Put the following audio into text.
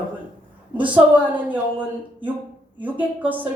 여러분, 무서워하는 영은 육의 것을.